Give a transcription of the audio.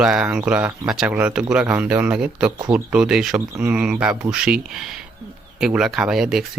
গুড়া বাচ্চাগুলোর তো গুঁড়া খাওয়ান দেওয়ান লাগে, তো খুদ টুদ এইসব বা ভুসি এগুলা খাওয়াইয়া দেখছি।